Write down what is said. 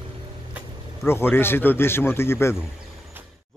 Προχωρήσει το ντύσιμο του γηπέδου.